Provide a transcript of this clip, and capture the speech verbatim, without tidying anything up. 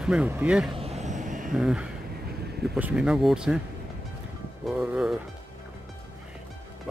में होती है ये पश्मीना गोट्स हैं और।